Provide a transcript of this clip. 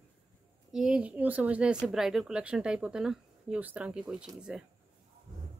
ये यूँ समझ लें जैसे bridal collection type होता है ना, ये उस तरह की कोई चीज़ है।